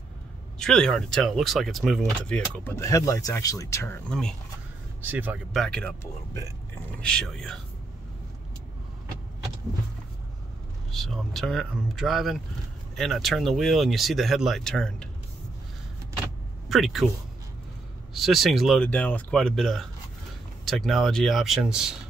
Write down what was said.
It's really hard to tell. It looks like it's moving with the vehicle, but the headlights actually turn. Let me see if I can back it up a little bit and show you. So I'm driving and I turn the wheel and you see the headlight turned. Pretty cool. So this thing's loaded down with quite a bit of technology options.